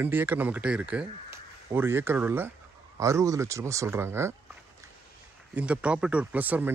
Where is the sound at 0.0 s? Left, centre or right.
Centre.